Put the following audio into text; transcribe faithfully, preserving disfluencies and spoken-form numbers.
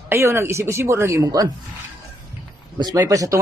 Ayaw nang isip-isip lagi imong kuan. Mas may pa sa.